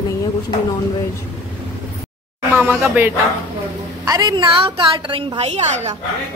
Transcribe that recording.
नहीं है कुछ भी नॉन वेज। मामा का बेटा, अरे ना काट रही भाई, आजा।